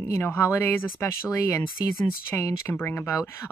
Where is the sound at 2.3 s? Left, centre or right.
Left.